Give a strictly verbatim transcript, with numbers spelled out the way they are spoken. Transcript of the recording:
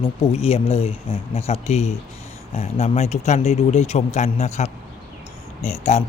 หลวงปู่เอี่ยมเลยนะครับที่ นำให้ทุกท่านได้ดูได้ชมกันนะครับ เนี่ยตาม